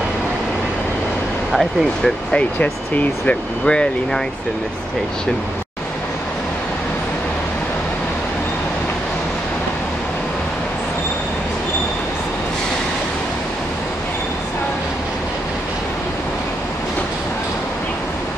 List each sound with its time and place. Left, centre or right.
1.5 s speech: centre
2.3 s speech: left